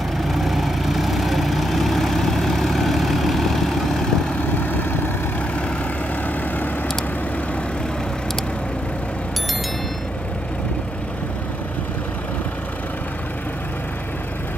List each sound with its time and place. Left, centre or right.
0.2 s vehicle: centre
4.4 s vehicle: left